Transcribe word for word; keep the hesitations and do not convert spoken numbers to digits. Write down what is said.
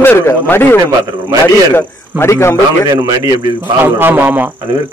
இருக்கு மடி பார்த்துருக்கோம். மடியா இருக்கும். மடி காம்பு. காமதேனு மடி எப்படி இருக்கு? பால் ஆமா ஆமா. அந்த மாதிரி.